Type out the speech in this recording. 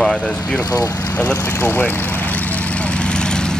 By those beautiful elliptical wings.